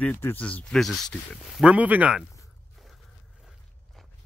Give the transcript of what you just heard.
This is stupid. We're moving on.